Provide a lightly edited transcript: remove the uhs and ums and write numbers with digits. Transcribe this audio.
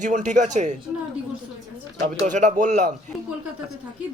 জীবন ঠিক আছে? না, ডিভোর্স হয়ে গেছে। আমি তো সেটা বললাম। আমি কলকাতাতে থাকি।